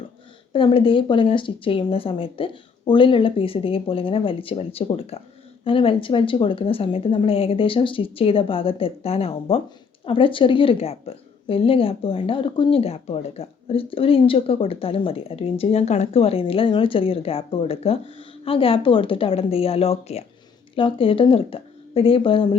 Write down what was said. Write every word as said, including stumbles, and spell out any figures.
അപ്പോൾ നമ്മൾ ഇതേപോലെ ഇങ്ങനെ സ്റ്റിച്ച് ചെയ്യുന്ന സമയത്ത് ഉള്ളിലുള്ള പീസ് ഇതേപോലെ ഇങ്ങനെ വലിച്ച് വലിച്ച് കൊടുക്കുക. അങ്ങനെ വലിച്ച് വലിച്ച് കൊടുക്കുന്ന സമയത്ത് നമ്മൾ ഏകദേശം സ്റ്റിച്ച് ചെയ്ത ഭാഗത്ത് എത്താനാവുമ്പം അവിടെ ചെറിയൊരു ഗ്യാപ്പ്, വലിയ ഗ്യാപ്പ് വേണ്ട, ഒരു കുഞ്ഞു ഗ്യാപ്പ് കൊടുക്കുക. ഒരു ഒരു ഇഞ്ചൊക്കെ കൊടുത്താലും മതി. ഒരു ഇഞ്ച് ഞാൻ കണക്ക് പറയുന്നില്ല, നിങ്ങൾ ചെറിയൊരു ഗ്യാപ്പ് കൊടുക്കുക. ആ ഗ്യാപ്പ് കൊടുത്തിട്ട് അവിടെ എന്ത് ചെയ്യുക, ലോക്ക് ചെയ്യുക. ലോക്ക് ചെയ്തിട്ട് നിർത്തുക. അപ്പോൾ ഇതേപോലെ നമ്മൾ.